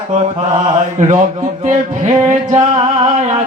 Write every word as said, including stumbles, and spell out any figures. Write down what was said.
কোথায়? রক্তে ভেজা।